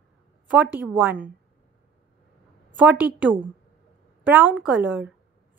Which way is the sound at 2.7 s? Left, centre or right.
Centre.